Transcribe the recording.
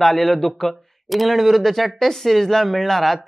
आलेलं दुःख, इंग्लंड विरुद्धच्या टेस्ट सिरीजला मिळणारा.